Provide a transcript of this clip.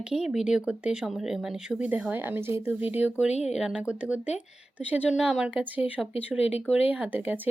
Video করতে মানে সুবিধা হয়। আমি যেহেতু ভিডিও করি রান্না করতে করতে, তো সেজন্য আমার কাছে সব কিছু রেডি করে হাতের কাছে।